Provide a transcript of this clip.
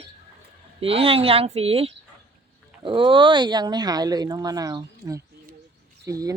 ฝีแห้งยังฝี โอ้ยยังไม่หายเลยน้องมะนาวนี่ ฝี